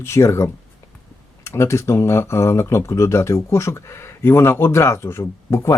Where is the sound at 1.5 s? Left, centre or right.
Left.